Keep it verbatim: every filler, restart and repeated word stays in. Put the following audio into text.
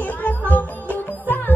ประสงค์ หยุดสร้าง